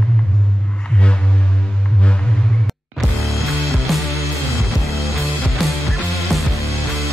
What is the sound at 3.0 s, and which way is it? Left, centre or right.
Music, centre.